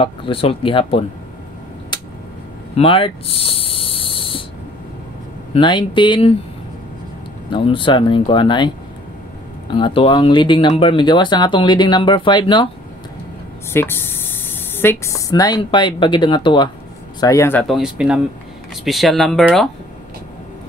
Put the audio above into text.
Result gihapon. March 19, naunsa man ko ana eh. Ang ato ang leading number, migawas ang atong leading number 5, no? 6 6 9 5 pagid ang ato ah. Sayang sa atong special number, oh.